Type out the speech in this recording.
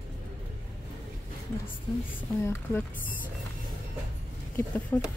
What is this? Oh yeah, clips. Keep the foot.